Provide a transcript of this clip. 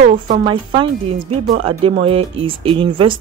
So from my findings, Bimbo Ademoye is a university